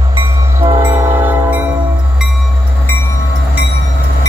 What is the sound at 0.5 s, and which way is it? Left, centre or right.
Train, centre.